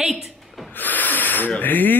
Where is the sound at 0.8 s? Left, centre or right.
Left.